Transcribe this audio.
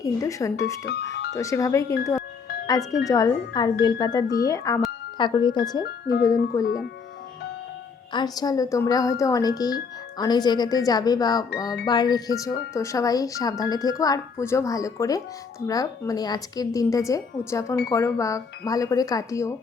কিন্তু সন্তুষ্ট। তো সেভাবেই কিন্তু আজকে জল আর বেলপাতা দিয়ে আমার ঠাকুরের কাছে নিবেদন করলাম। আর চলো, তোমরা হয়তো অনেকেই অনেক জায়গাতে যাবে বা বার রেখেছো, তো সবাই সাবধানে থেকো আর পুজো ভালো করে তোমরা মানে আজকের দিনটা যে উদযাপন করো বা ভালো করে কাটিও।